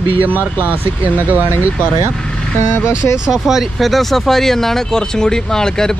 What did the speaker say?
BMR classic എന്നൊക്കെ വേണമെങ്കിൽ പറയാം. പക്ഷേ safari, feather safari എന്നാണ് കുറച്ചും കൂടി ആൾക്കാർ.